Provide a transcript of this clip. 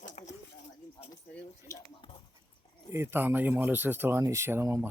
हे तानाजी मालुसरे स्थळ आणि शेलार मामा.